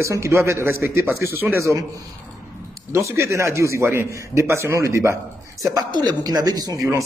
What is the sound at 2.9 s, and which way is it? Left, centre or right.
A man's voice, right.